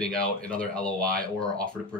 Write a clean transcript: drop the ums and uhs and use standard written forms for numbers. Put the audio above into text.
Out another LOI or offer to purchase.